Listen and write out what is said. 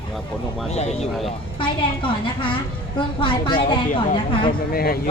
ว่าผลออกมาจะเป็นยังไง ป้ายแดงก่อนนะคะรุ่นควายป้ายแดงก่อนนะคะ ไม่ให้